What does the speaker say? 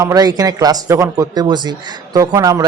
আমরা এখানে ক্লাস যখন করতে বসি তখন আমরা।